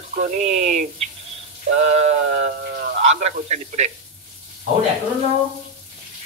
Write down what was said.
చేసుకొని ఆంధ్రాకి వచ్చాను ఇప్పుడే. అవును, ఎక్కడున్నావు?